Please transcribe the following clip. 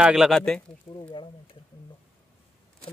आग लगाते हैं।